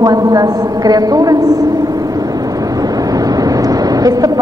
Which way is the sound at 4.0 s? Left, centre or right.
Right.